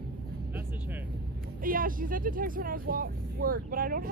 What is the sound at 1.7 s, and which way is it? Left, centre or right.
Speech, right.